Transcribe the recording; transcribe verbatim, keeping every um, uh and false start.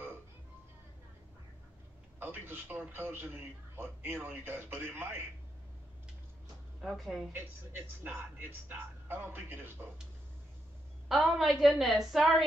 I don't think the storm comes in on you, in on you guys, but it might. Okay. It's it's not. It's not. I don't think it is though. Oh my goodness. Sorry.